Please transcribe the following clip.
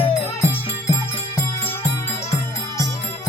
(no speech)